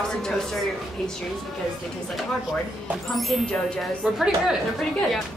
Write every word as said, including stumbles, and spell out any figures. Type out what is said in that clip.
Toaster pastries because they taste like cardboard. Pumpkin JoJo's. We're pretty good. They're pretty good. Yeah.